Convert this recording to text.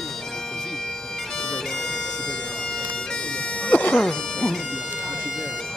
Così si vede, cioè, non si vede.